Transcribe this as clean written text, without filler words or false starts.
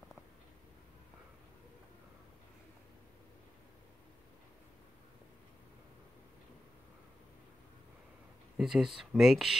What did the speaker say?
It says make